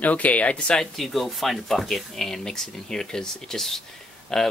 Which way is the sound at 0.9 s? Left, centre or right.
Centre.